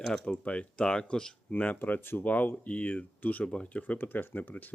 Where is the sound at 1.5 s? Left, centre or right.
Left.